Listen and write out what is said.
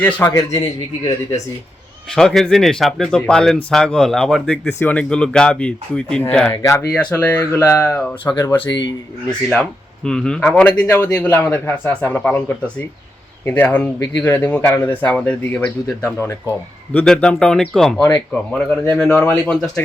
যে শখের জিনিস বিক্রি করে দিতেছি। শখের জিনিস, আপনি তো জি ভাই। পালেন ছাগল, আবার দেখতেছি অনেকগুলো গাবি, দুই তিনটা। হ্যাঁ, গাভী আসলে এগুলা শখের বসেই নিছিলাম। হুম হুম অনেকদিন যাবত এগুলো আমাদের কাছে আছে, আমরা পালন করতেছি, কিন্তু এখন বিক্রি করে দিব। কারণ হচ্ছে আমাদের দিকে ভাই দুধের দামটা অনেক কম। দুধের দামটা অনেক কম। অনেক কম। মনে করেন যে আমি নর্মালি 50 টাকা।